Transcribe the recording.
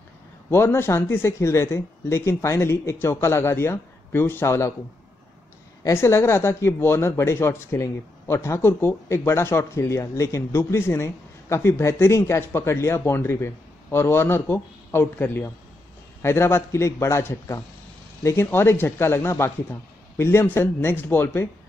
Warner शांति से खेल रहे थे, लेकिन फाइनली एक चौका लगा दिया पीयूष चावला को। ऐसे लग रहा था कि वार्नर बड़े शॉट्स खेलेंगे और ठाकुर को एक बड़ा शॉट खेल दिया, लेकिन डुप्लेसी ने काफ़ी बेहतरीन कैच पकड़ लिया बाउंड्री पे और वार्नर को आउट कर लिया। हैदराबाद के लिए एक बड़ा झटका, लेकिन और एक झटका लगना बाकी था। Williamson next ball पे।